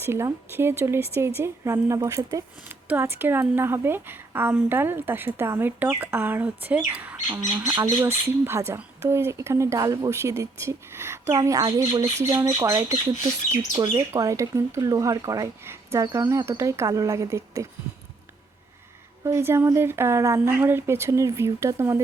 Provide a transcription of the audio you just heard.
ছিলাম, খেয়ে চলে এসেছি এই যে রান্না বসাতে। তো আজকে রান্না হবে আম ডাল, তার সাথে আমের টক আর হচ্ছে আলু আর সিম ভাজা। তো এই এখানে ডাল বসিয়ে দিচ্ছি। তো আমি আগেই বলেছি যে আমাদের কড়াইটা কিন্তু স্কিপ করবে, কড়াইটা কিন্তু লোহার কড়াই, যার কারণে এতটাই কালো লাগে দেখতে। তো এই যে আমাদের রান্নাঘরের পেছনের ভিউটা তোমাদের।